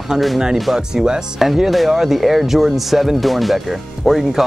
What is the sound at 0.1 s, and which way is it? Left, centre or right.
Speech, centre.